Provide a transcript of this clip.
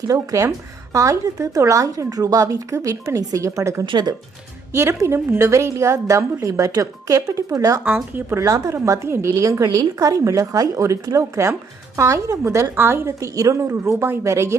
Kilogram 1900 ரூபாவிற்கு விற்பனை செய்யப்படுகின்றது. இருப்பினும் நுவரேலியா, தம்புள்ளை மற்றும் கெப்பட்டிபொல ஆகிய பொருளாதார மத்திய நிலையங்களில் கரிமிளகாய் ஒரு கிலோகிராம் 1000 முதல் 1200 ரூபாய் வரையில்.